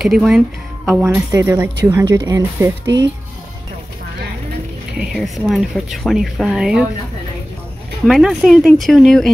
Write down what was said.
Kitty one. I want to say they're like 250. Okay, here's one for 25. Might not see anything too new in.